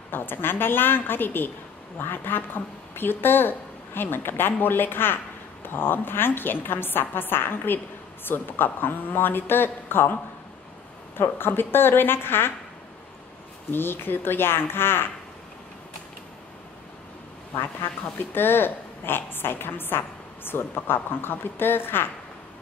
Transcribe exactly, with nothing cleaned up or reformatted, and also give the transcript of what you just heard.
ต่อจากนั้นด้านล่างก็เด็กๆวาดภาพคอมพิวเตอร์ให้เหมือนกับด้านบนเลยค่ะ พร้อมทั้งเขียนคำศัพท์ภาษาอังกฤษส่วนประกอบของมอนิเตอร์ของ คอมพิวเตอร์ด้วยนะคะ นี่คือตัวอย่างค่ะ วาดภาพคอมพิวเตอร์และใส่คำศัพท์ส่วนประกอบของคอมพิวเตอร์ค่ะ